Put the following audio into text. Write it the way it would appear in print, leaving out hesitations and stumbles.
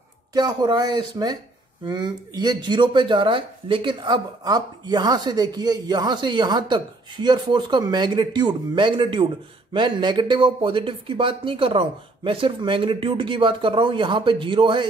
क्या हो रहा है इसमें, ये जीरो पे जा रहा है, लेकिन अब आप यहां से देखिए, यहां से यहां तक शीयर फोर्स का मैग्नीट्यूड, मैं नेगेटिव और पॉजिटिव की बात नहीं कर रहा हूं, मैं सिर्फ मैग्नीट्यूड की बात कर रहा हूं। यहां पे जीरो है।